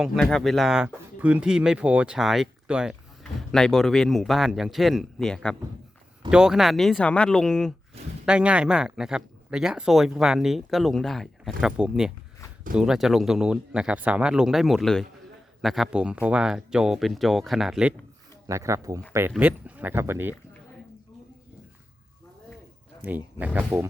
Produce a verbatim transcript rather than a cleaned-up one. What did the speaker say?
นะครับ เวลาพื้นที่ไม่พอใช้ตัว ในบริเวณหมู่บ้านอย่างเช่นเนี่ยครับ จอขนาดนี้สามารถลง ได้ง่ายมากนะครับ ระยะซอยประมาณนี้ก็ลงได้นะครับผมเนี่ย สมมติว่าจะลงตรงนู้นนะครับ สามารถลงได้หมดเลย นะครับผมเพราะว่าจอเป็นจอขนาดเล็กนะครับผมแปดเมตรนะครับวันนี้ นี่นะครับผม